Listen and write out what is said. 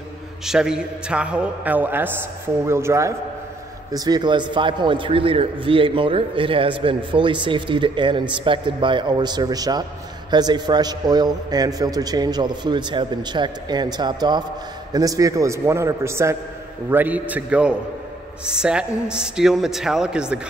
Chevy Tahoe LS four-wheel drive. This vehicle has a 5.3 liter V8 motor. It has been fully safetied and inspected by our service shop. Has a fresh oil and filter change. All the fluids have been checked and topped off. And this vehicle is 100% ready to go. Satin steel metallic is the